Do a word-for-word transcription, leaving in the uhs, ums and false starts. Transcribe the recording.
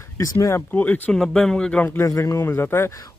इसमें आपको एक सौ नब्बे एम एम का ग्राउंड क्लियरेंस देखने को मिल जाता है।